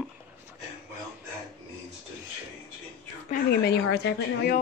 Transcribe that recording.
And well, that needs to change, and you're I'm having a mini heart attack right now, y'all.